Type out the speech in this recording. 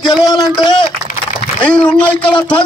గెలవాలంటే మీరున్న ఇక్కడ 10